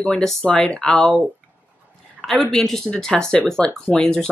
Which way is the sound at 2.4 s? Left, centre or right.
Centre.